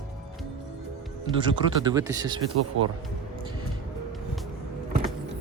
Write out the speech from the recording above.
Дуже круто дивитися світлофор.